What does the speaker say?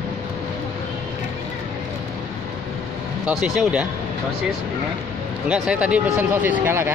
Sosisnya udah? Sosis ini. Enggak, saya tadi pesan sosis segala kan?